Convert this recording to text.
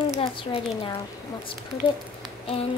That's ready now. Let's put it in.